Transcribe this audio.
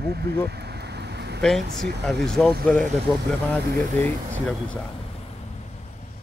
Pubblico pensi a risolvere le problematiche dei siracusani.